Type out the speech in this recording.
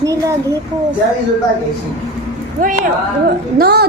Nila, gihipos. There is a bag, I think. Where, no,